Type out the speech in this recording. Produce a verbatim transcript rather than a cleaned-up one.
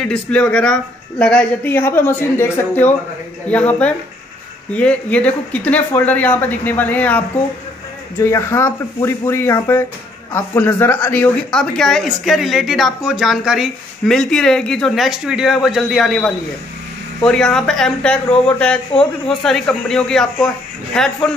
Display वगैरह लगाई जाती है। यहाँ पे मशीन देख सकते हो, यहाँ पे ये ये देखो कितने फोल्डर यहाँ पे दिखने वाले हैं आपको, जो यहाँ पे पूरी पूरी यहाँ पे आपको नज़र आ रही होगी। अब क्या है, इसके रिलेटेड आपको जानकारी मिलती रहेगी, जो नेक्स्ट वीडियो है वो जल्दी आने वाली है। और यहाँ पे एम टेक, रोबोटेक और भी बहुत सारी कंपनियों की आपको हेडफोन।